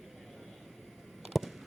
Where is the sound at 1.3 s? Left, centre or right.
Centre.